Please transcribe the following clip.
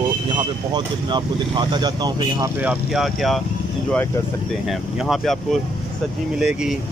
यहाँ पे बहुत कुछ मैं आपको दिखाता जाता हूँ कि यहाँ पे आप क्या क्या इंजॉय कर सकते हैं। यहाँ पे आपको सब्जी मिलेगी।